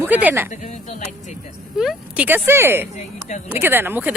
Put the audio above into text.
মুখে দে না। ঠিক আছে, লিখে দেয় না, মুখে।